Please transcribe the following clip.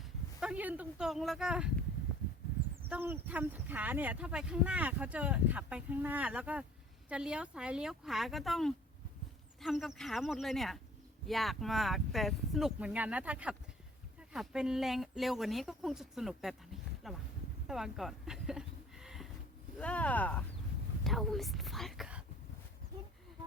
ต้องยืนตรงๆ แล้วก็ ต้องทำขาเนี่ย ถ้าไปข้างหน้าเขาจะขับไปข้างหน้า แล้วก็จะเลี้ยวซ้ายเลี้ยวขวาก็ต้องทำกับขาหมดเลยเนี่ย ยากมากแต่สนุกเหมือนกันนะ ถ้าขับเป็นแรงเร็วกว่านี้ก็คงจะสนุกแต่ตอนนี้ระวังระวังก่อน ล่ะ Da oben ist Wolke.